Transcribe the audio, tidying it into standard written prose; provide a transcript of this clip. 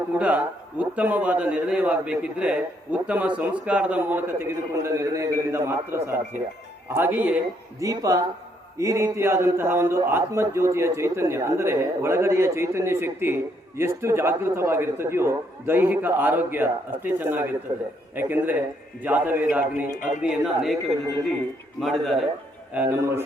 ಕೂಡ ಉತ್ತಮವಾದ ನಿರ್ಣಯವಾಗಬೇಕಿದ್ರೆ ಉತ್ತಮ ಸಂಸ್ಕಾರದ ಮೂಲಕ ತೆಗೆದುಕೊಂಡ ನಿರ್ಣಯಗಳಿಂದ ಮಾತ್ರ ಸಾಧ್ಯ. ಹಾಗೆಯೇ ದೀಪ ಈ ರೀತಿಯಾದಂತಹ ಒಂದು ಆತ್ಮಜ್ಯೋತಿಯ ಚೈತನ್ಯ, ಅಂದರೆ ಒಳಗಡೆಯ ಚೈತನ್ಯ ಶಕ್ತಿ ಎಷ್ಟು ಜಾಗೃತವಾಗಿರ್ತದೆಯೋ ದೈಹಿಕ ಆರೋಗ್ಯ ಅಷ್ಟೇ ಚೆನ್ನಾಗಿರ್ತದೆ. ಯಾಕೆಂದರೆ ಜಾತವೇದಾಗ್ನಿ, ಅಗ್ನಿಯನ್ನು ಅನೇಕ ವಿಧದಲ್ಲಿ ಮಾಡಿದ್ದಾರೆ ನಮ್ಮ.